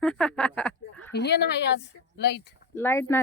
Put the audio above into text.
हे नाही आज लाईट. लाईट नाही.